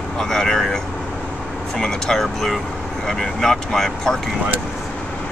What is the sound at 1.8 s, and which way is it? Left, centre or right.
Speech, centre.